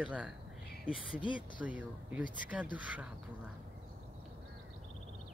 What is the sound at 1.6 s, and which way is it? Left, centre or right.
Speech, centre.